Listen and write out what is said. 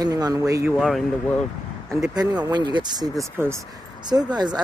Depending on where you are in the world and depending on when you get to see this post. So guys, I